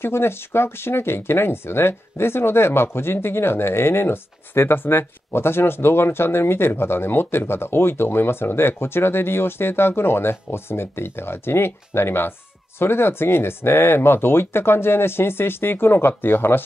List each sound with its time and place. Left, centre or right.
0.0 s speech: left